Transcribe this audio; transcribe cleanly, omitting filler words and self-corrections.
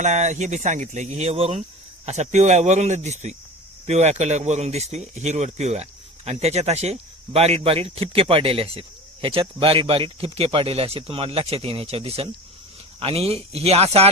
मला हे बी सांगितलं की हे वरून असा पिवळा वरूनच दिसतोय, पिवळा कलर वरून दिसतोय, हिरवट पिवळा, आणि त्याच्यात असे बारीक बारीक ठिपके पाडलेले असतात. ह्याच्यात बारीक बारीक ठिपके पाडलेले असतात, तुम्हाला लक्षात येईल ह्याच्यात दिसन. आणि हे असं.